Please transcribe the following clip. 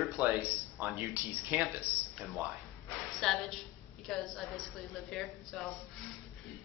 Place on UT's campus and why? Savage, because I basically live here, so.